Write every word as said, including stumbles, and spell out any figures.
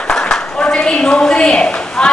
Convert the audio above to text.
और जेह्की नौकरी ऐ।